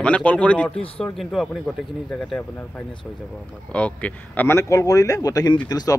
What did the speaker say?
মানে কল কৰি নৰ্থ ইষ্টৰ কিন্তু আপুনি গোটেইখিনি জেগাতে আপোনাৰ ফাইনেন্স হৈ যাব আমাৰ। অ'কে, মানে কল কৰিলে গোটেইখিনি ডিটেইলছটো।